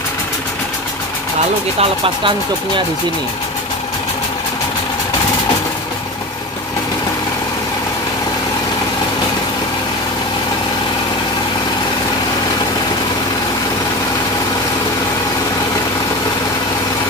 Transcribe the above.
Lalu kita lepaskan cuknya di sini.